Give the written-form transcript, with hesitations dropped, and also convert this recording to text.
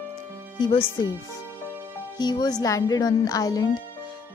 He was safe. He was landed on an island.